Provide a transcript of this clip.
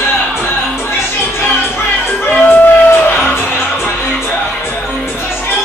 It's your time, Let's go.